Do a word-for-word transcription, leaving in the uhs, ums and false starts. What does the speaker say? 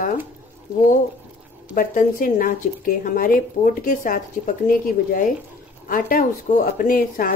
वो बर्तन से ना चिपके, हमारे पोट के साथ चिपकने की बजाय आटा उसको अपने साथ।